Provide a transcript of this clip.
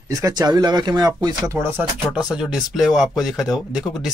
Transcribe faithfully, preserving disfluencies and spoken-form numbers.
इसका चाबी लगा के मैं आपको इसका थोड़ा सा छोटा सा जो डिस्प्ले है वो आपको दिखाता हूँ। देखो।